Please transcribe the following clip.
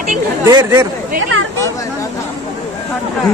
There.